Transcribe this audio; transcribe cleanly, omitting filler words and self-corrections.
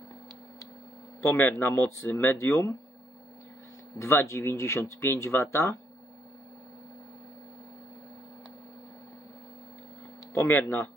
Pomiar na mocy medium 2,95 W. Pomiar na